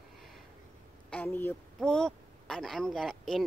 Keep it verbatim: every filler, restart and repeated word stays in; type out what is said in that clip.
And you poop, and I'm gonna in.